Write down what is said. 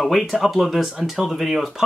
Wait to upload this until the video is